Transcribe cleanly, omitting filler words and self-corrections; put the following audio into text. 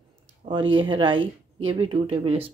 और ये है राई, ये भी 2 टेबल स्पून।